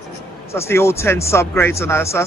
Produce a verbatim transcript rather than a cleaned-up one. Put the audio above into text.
So that's the all ten subgrades on that. So